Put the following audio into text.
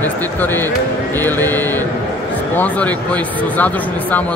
Investitori ili sponzori koji su zaduženi samo.